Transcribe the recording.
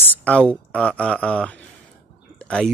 How I.